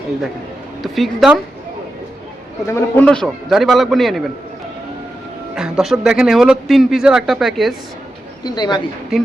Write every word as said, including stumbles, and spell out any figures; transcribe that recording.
এই দেখেন, তো ফিক্স দাম কোথায় মানে পনেরোশো, যারই ভালো লাগবে নিয়ে নেবেন। দর্শক দেখেন, এ হলো তিন পিসের একটা প্যাকেজ। তিনটাই মাদি। তিন।